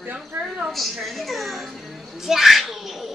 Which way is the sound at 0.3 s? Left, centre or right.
Right.